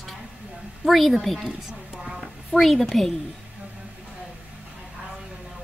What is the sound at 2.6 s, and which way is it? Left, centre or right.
Speech, centre.